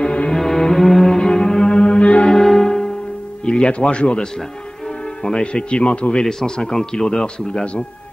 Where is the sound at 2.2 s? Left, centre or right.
Centre; by 4.3 s left.